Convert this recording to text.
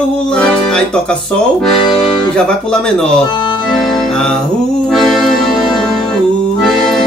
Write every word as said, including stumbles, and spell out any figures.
Aí toca sol e já vai pro Lá menor. Ah, uh,